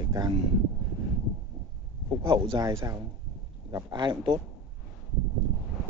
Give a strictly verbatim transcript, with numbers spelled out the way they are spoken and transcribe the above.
Càng phúc hậu dài sao, gặp ai cũng tốt.